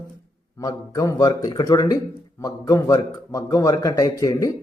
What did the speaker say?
మగ్గం వర్క్. ఇక్కడ చూడండి, మగ్గం వర్క్, మగ్గం వర్క్ అని టైప్ చేయండి.